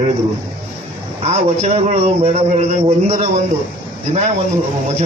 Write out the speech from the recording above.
ಹೇಳಿದರು. ಆ ವಚನಗಳು ಮೇಡಮ್ ಹೇಳಿದಂಗೆ ಒಂದರ ಒಂದು ದಿನ ಒಂದು ವಚನ.